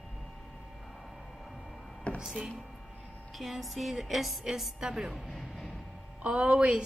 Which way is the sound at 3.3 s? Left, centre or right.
Centre.